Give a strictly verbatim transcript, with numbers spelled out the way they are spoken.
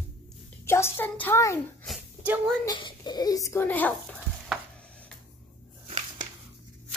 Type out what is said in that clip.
Just in time. Dylan is gonna help.